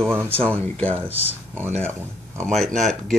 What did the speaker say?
What I'm telling you guys on that one. I might not give.